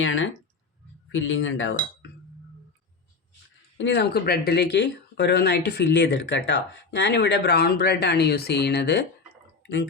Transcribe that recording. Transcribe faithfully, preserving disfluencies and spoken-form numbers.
ആണ് ഫില്ലിങ് ഉണ്ടാവുക. ഇനി നമുക്ക് ബ്രെഡിലേക്ക് ഓരോന്നായിട്ട് ഫില്ല് ചെയ്തെടുക്കാം കേട്ടോ. ഞാനിവിടെ ബ്രൗൺ ബ്രെഡാണ് യൂസ് ചെയ്യണത്. നിങ്ങൾക്ക്.